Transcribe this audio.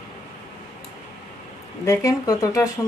দেখেন কতটা সুন্দর।